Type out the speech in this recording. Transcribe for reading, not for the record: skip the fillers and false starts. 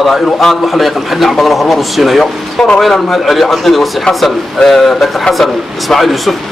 Inuu aad wax la yaqaan dhinac badan horumar u siinayo. Waxaan rabaa inaan mahad celiyo ardayda wasiir Xasan, Dr. Xasan Ismaaciil Yuusuf.